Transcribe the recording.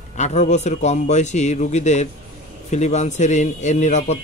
18 বছরের কম বয়সী রোগীদের ফ্লিবানসেরিন এর নিরাপত্তা।